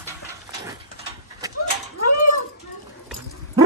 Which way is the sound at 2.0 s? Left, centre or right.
Left.